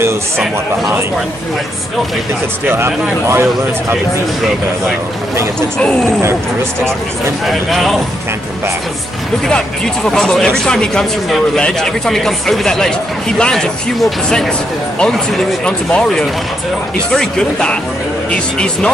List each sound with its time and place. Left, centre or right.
2.7 s speech: right
5.8 s speech: centre
7.4 s speech: centre
10.0 s speech: centre
15.6 s speech: centre